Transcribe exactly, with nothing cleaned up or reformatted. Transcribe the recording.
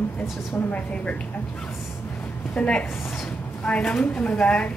It's just one of my favorite gadgets. The next item in my bag.